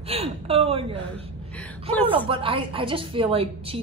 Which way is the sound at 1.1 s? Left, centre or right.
Centre.